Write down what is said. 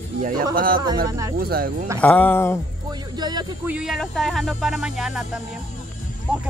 Y había pasado a comer pupusa, según. Ah. Yo digo que Cuyu ya lo está dejando para mañana también. Porque